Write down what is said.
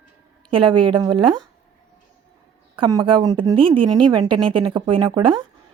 ఇలా వేయడం వల్ల కమ్మగా ఉంటుంది. దీనిని వెంటనే తినకపోయినా కూడా.